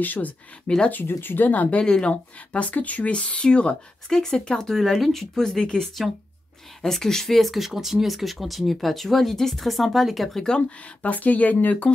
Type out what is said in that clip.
Choses. Mais là, tu donnes un bel élan parce que tu es sûr. Parce qu'avec cette carte de la lune, tu te poses des questions. Est-ce que je fais? Est-ce que je continue? Est-ce que je continue pas? Tu vois, l'idée, c'est très sympa, les Capricornes, parce qu'il y a une